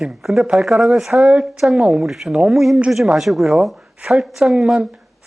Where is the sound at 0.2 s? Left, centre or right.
Centre.